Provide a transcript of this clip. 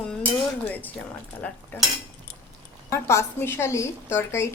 সুন্দর হয়েছে আমার কালারটা। আর পাঁচমিশালি তরকারি।